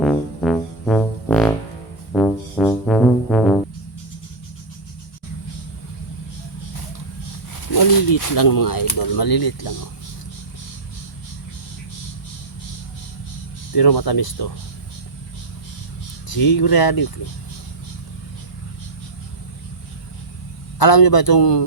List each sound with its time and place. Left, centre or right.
0.0 s music: centre
7.7 s speech: left
13.7 s speech: left
16.3 s speech: left
20.7 s a man's voice: left